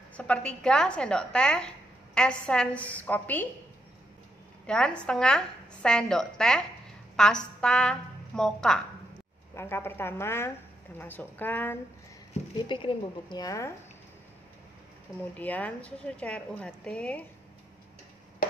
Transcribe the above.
Sepertiga sendok teh essence kopi dan setengah sendok teh pasta mocha. Langkah pertama, kita masukkan whipping cream bubuknya, kemudian susu cair UHT.